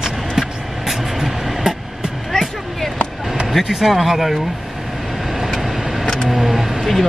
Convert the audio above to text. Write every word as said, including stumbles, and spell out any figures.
Prečo mne? Deti sa nám hádajú. Ideme.